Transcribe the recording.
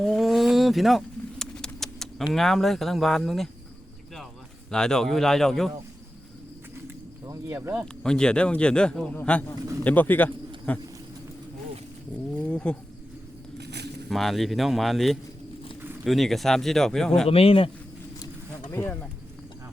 พี่น้อง งามๆเลยกำลังบานมึงนี่ หลายดอกอยู่หลายดอกอยู่ ลองเหยียบเด้อ บังเหยียบเด้อบังเหยียบเด้อฮะเห็นบ่พี่กะฮะ โอ้โห มาลีพี่น้องมาลี ดูนี่ก็3-4ดอกพี่น้อง พวกก็มีนะ ก็มีนั่นน่ะ